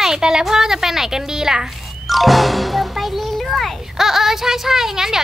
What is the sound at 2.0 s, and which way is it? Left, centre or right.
A child's voice, centre.